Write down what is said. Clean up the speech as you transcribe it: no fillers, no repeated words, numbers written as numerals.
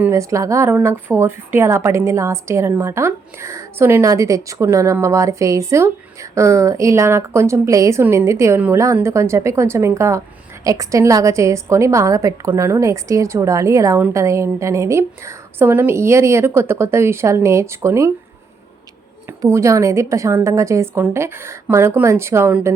Invest లాగా around నాకు 450 అలా పడింది లాస్ట్ ఇయర్ అనమాట. సో నేను అది తెచ్చుకున్నాను అమ్మవారి ఫేస్. ఇలా నాకు కొంచెం ప్లేస్ ఉండింది దేవుని మూల, అందుకని చెప్పి కొంచెం ఇంకా ఎక్స్టెండ్ లాగా చేసుకొని బాగా పెట్టుకున్నాను. నెక్స్ట్ ఇయర్ చూడాలి ఎలా ఉంటుంది ఏంటి అనేది. సో మనం ఇయర్ ఇయర్ కొత్త కొత్త విషయాలు నేర్చుకొని పూజ అనేది ప్రశాంతంగా చేసుకుంటే మనకు మంచిగా ఉంటుంది.